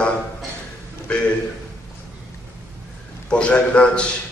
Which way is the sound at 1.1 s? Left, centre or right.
Centre.